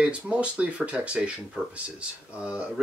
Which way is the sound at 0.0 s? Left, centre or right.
Centre.